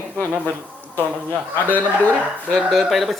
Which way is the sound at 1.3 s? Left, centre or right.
Left.